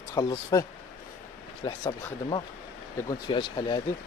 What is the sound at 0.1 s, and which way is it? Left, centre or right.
Speech, centre.